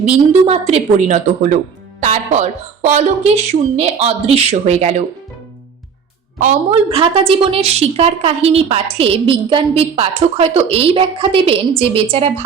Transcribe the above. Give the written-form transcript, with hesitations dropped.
বিন্দুমাত্রে পরিণত হলো। তারপর পলকে শূন্যে অদৃশ্য হয়ে গেল। অমল ভ্রাতা জীবনের শিকার কাহিনী পাঠে বিজ্ঞানবিদ পাঠক হয়তো এই ব্যাখ্যা দেবেন যে বেচারা।